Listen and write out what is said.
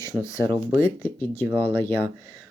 Це робити. Піддівала я.